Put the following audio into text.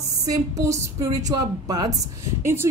Simple spiritual baths into.